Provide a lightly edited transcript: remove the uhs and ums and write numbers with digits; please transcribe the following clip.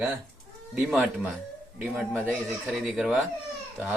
હા, ડીમાર્ટમાં જઈએ છીએ ખરીદી કરવા. તો.